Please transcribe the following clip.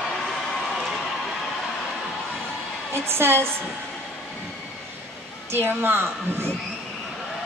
It says, "Dear Mom."